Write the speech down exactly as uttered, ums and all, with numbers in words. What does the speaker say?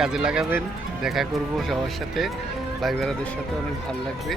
কাজে লাগাবেন। দেখা করব সবার সাথে, ভাই বেড়াদের সাথে, অনেক ভালো লাগবে।